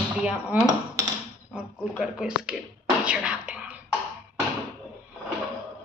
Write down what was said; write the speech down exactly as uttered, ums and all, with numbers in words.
दिया ऑन और कुकर को इसके ऊपर चढ़ा देंगे।